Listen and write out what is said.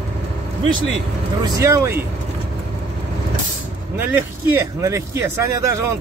Вышли, друзья мои, налегке, налегке. Саня даже он.